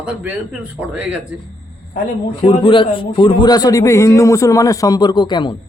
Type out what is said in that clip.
তাদের brain ফ্রেন short হয়ে গেছে। তাহলে ফুরফুরা শরীফে হিন্দু মুসলমানের সম্পর্ক কেমন?